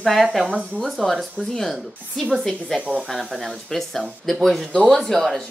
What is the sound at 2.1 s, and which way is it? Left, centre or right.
Speech, centre.